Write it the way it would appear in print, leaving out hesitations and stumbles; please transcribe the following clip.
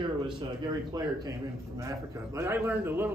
Was Gary Player came in from Africa, but I learned a little.